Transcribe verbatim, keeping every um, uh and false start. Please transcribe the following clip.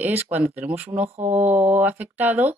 Es cuando tenemos un ojo afectado.